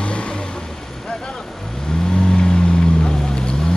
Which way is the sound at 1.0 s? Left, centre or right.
Centre.